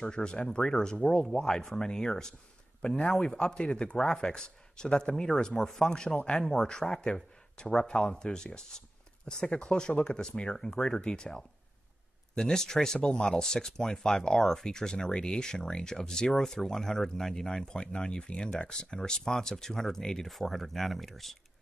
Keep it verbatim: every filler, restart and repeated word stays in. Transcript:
Researchers and breeders worldwide for many years, but now we've updated the graphics so that the meter is more functional and more attractive to reptile enthusiasts. Let's take a closer look at this meter in greater detail. The NIST Traceable Model six point five R features an irradiation range of zero through one hundred ninety-nine point nine U V index and response of two hundred eighty to four hundred nanometers.